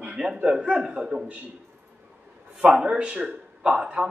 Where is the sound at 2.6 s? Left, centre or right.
Centre.